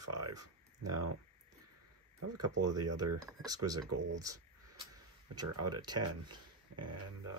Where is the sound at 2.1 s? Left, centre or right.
Right.